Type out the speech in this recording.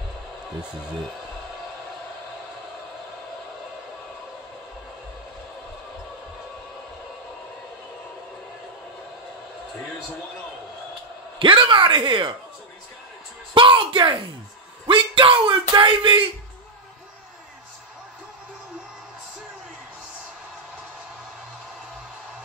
This is it. Here's a 1-0. Get him out of here! Ball game! We going, baby!